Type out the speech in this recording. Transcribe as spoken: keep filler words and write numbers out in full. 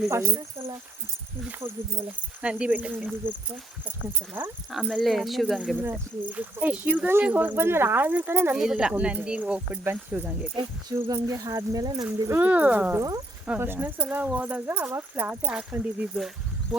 ಫಸ್ಟ್ನೇ ಸಲ ಇದಕ್ಕೆ ಹೋಗಿದ್ವಲ್ಲ. ನಂದಿ ಬೆಟ್ಟಕ್ಕೆ. ನಂದಿ ಬೆಟ್ಟ ಫಸ್ಟ್ನೇ ಸಲ. ಆಮೇಲೆ ಶಿವಗಂಗೆ ಬೆಟ್ಟ. ಏ, ಶಿವಗಂಗೆಗೆ ಹೋಗಿ ಬಂದ್ಮೇಲೆ ಆದ್ಮೇಲೆ ತಾನೇ ನಂದಿ ಇಲ್ಲ, ನಂದಿಗೆ ಹೋಗ್ಬಿಟ್ಟು ಬಂದು ಶಿವಗಂಗೆಗೆ. ಶಿವಗಂಗೆ ಆದ್ಮೇಲೆ ನಂದಿ ಬೆಟ್ಟಕ್ಕೆ ಹೋಗಿದ್ದು. ಫಸ್ಟ್ನೇ ಸಲ ಹೋದಾಗ ಅವಾಗ ಫ್ಲಾಟೇ ಹಾಕೊಂಡಿದ್ದು.